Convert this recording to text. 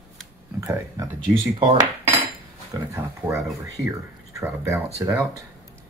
Okay, now the juicy part, I'm gonna kind of pour out over here to try to balance it out.